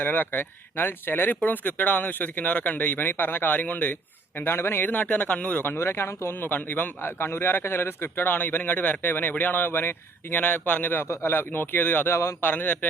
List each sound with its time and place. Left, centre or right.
0.0 s a man's voice: left
4.4 s speech: left
5.7 s speech: left
6.4 s a man's voice: left